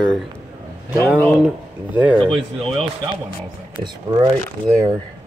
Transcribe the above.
Down there. Nobody's else got one, I don't think. It's right there.